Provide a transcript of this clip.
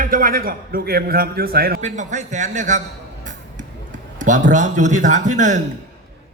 จังหวัดยังก่อน ลูกเอ็มครับอยู่ใส เป็นบังไฟแสนเนี่ยครับ ความพร้อมอยู่ที่ฐานที่หนึ่ง